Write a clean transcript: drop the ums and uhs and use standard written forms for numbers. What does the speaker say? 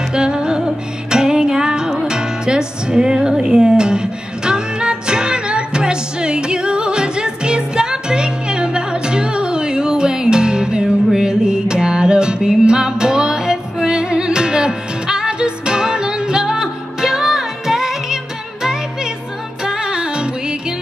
Up, hang out, just chill, yeah. I'm not trying to pressure you, just can't stop thinking about you. You ain't even really gotta be my boyfriend. I just wanna know your name, and maybe sometime we can.